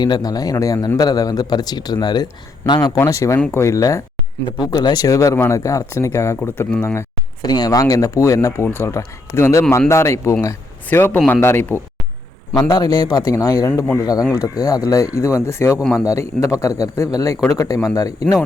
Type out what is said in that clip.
அப்படின்றதுனால என்னுடைய நண்பர் அதை வந்து பறிச்சுக்கிட்டு இருந்தார். நாங்கள் போன சிவன் கோயிலில் இந்த பூக்களை சிவபெருமானுக்கு அர்ச்சனைக்காக கொடுத்துட்டு இருந்தாங்க. சரிங்க, வாங்க இந்த பூ என்ன பூன்னு சொல்கிறேன். இது வந்து மந்தாரை பூங்க, சிவப்பு மந்தாரை பூ. மந்தாரையிலே பார்த்தீங்கன்னா 2-3 ரகங்கள் இருக்குது. அதில் இது வந்து சிவப்பு மந்தாரை, இந்த பக்கம் இருக்கிறது வெள்ளை கொழுக்கட்டை மந்தாரை. இன்னும்.